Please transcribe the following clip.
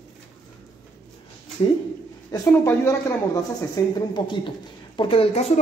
¿Sí? Esto nos va a ayudar a que la mordaza se centre un poquito, porque en el caso de